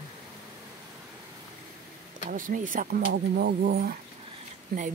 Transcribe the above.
Tapos may isa akong mogo-mogo na.